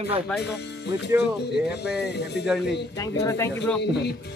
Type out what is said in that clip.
Bye bro. Wish you a happy, happy journey. Thank you bro, thank you bro.